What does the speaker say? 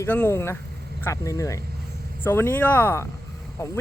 ก็งงนะ ขับเหนื่อยๆส่วนวันนี้ก็ ผม